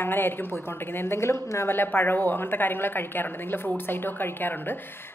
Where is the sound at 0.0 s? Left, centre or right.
Left.